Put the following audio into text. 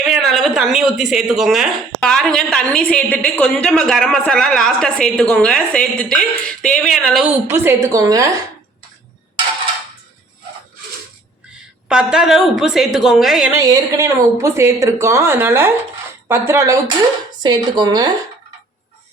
தேவையான அளவு தண்ணி ஊற்றி சேர்த்துக்கோங்க. பாருங்க, தண்ணி சேர்த்துட்டு கொஞ்சமாக கரம் மசாலா லாஸ்ட்டாக சேர்த்துக்கோங்க. சேர்த்துட்டு தேவையான அளவு உப்பு சேர்த்துக்கோங்க. பத்தாத உப்பு சேர்த்துக்கோங்க. ஏன்னா ஏற்கனவே நம்ம உப்பு சேர்த்துருக்கோம், அதனால் பத்துற அளவுக்கு சேர்த்துக்கோங்க.